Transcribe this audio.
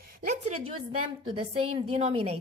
Let's reduce them to the same denominator.